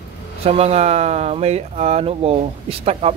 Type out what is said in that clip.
Sa mga may ano po, stock up.